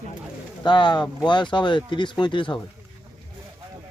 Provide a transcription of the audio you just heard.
তা বয়স হবে 30-35 হবে।